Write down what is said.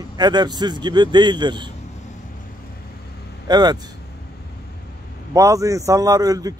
Edepsiz gibi değildir. Evet. Bazı insanlar öldük.